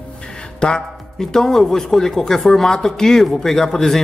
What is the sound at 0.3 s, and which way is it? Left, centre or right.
Music, centre.